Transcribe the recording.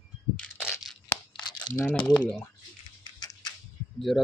ना ना बोलो। जरा।